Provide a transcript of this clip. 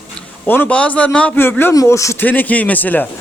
Onu bazıları ne yapıyor biliyor musun? O şu tenekeyi mesela.